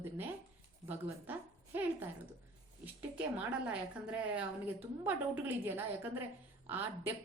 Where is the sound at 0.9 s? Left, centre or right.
Centre.